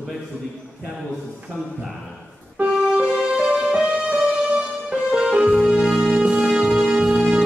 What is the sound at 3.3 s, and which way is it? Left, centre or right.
Music, centre.